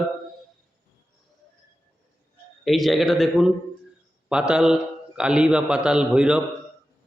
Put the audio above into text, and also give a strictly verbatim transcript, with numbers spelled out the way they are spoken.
এই জায়গাটা দেখুন, পাতাল কালী বা পাতাল ভৈরব।